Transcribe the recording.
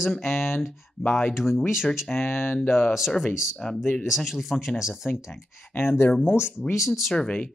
And by doing research and surveys. They essentially function as a think tank. And their most recent survey